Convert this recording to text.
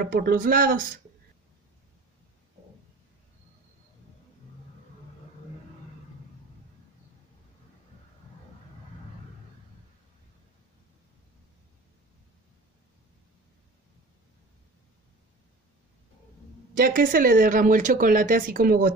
Por los lados. Ya que se le derramó el chocolate así como